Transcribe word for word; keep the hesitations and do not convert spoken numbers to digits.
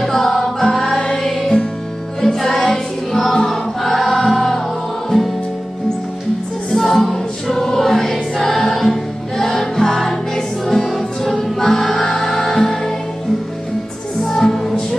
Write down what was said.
ต่อไป ด้วยใจที่มอบพระองค์ จะทรงช่วยเธอเดินผ่านไปสู่จุดหมาย จะทรงช่